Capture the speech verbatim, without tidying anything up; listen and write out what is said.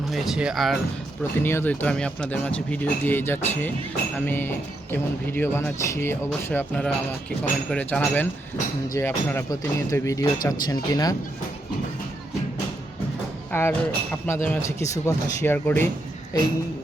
হয়েছে। আর প্রতিনিয়তই তো আমি আপনাদের মাঝে ভিডিও দিয়েই যাচ্ছি। আমি কেমন ভিডিও বানাচ্ছি অবশ্যই আপনারা আমাকে কমেন্ট করে জানাবেন যে আপনারা প্রতিনিয়ত ভিডিও চাচ্ছেন কিনা। আর আপনাদের মাঝে কিছু কথা শেয়ার করি। এই।